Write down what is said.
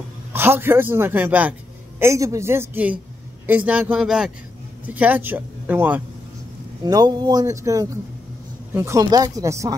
Hawk Harrison's not coming back. AJ Pierzynski is not coming back to catch anymore. No one is going to come back to that side.